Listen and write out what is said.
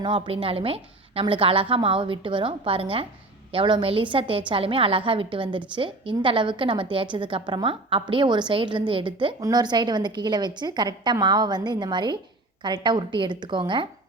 அப்படின்னாலுமே நம்மளுக்கு அழகாக மாவு விட்டு வரும். பாருங்கள், எவ்வளோ மெலிசாக தேய்ச்சாலுமே அழகாக விட்டு வந்துருச்சு. இந்த அளவுக்கு நம்ம தேய்ச்சதுக்கப்புறமா அப்படியே ஒரு சைடுலேருந்து எடுத்து இன்னொரு சைடு வந்து கீழே வச்சு கரெக்டாக மாவை வந்து இந்த மாதிரி கரெக்டாக உருட்டி எடுத்துக்கோங்க.